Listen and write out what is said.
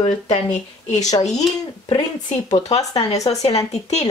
Tölteni, és a yin principot használni, az azt jelenti, tényleg.